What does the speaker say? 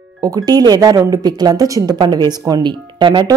1 లేదా 2 పిక్కలంత చింతపండు వేసుకోండి. టమాటో